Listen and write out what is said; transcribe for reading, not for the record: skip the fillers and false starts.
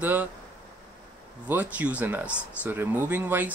the virtues in us. So removing vice.